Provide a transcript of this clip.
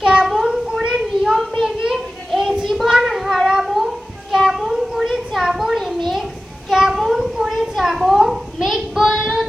কেমন করে নিয়ম ভেঙে এ জীবন হারাবো, কেমন করে যাবো রে মেঘ, কেমন করে যাব? মেঘ বলল।